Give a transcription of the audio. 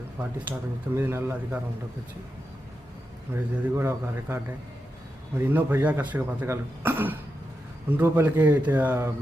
Party స్థాపించి 9 నెలల అధికారంలోకి వచ్చి మరి అది కూడా ఒక రికార్డే. మరి ఎన్నో ప్రజాకర్షక పథకాలు 2 రూపాయలకి.